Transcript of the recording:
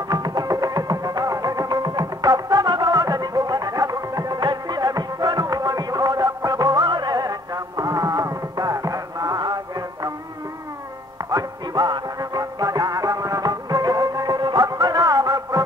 సప్తమగోదది భువన చతుర్దశ దర్శిత విశ్వరూప వినోద ప్రభో రక్ష మాం శరణాగతం. భక్తివాహన పద్మజారమణ పద్మనాభ.